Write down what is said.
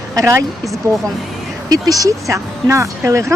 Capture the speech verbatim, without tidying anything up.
Рай із Богом. Підпишіться на телеграм.